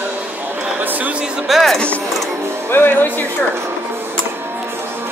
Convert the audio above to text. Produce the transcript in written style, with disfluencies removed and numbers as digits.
But Susie's the best. Wait, wait, let me see your shirt.